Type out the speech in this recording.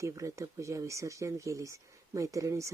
ती व्रतपूजा विसर्जन केलीस. मैत्रिणी.